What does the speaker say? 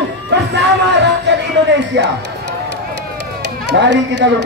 Bersama rakyat Indonesia. Mari kita.